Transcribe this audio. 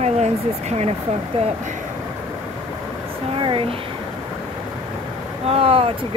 My lens is kind of fucked up. Sorry. Oh, to